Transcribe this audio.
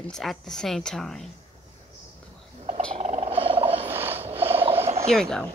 At the same time. Here we go.